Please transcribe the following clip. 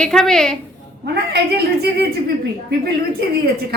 কে খাবে? মানে এই যে লুচি দিয়েছে পিপি, পিপি লুচি দিয়েছে।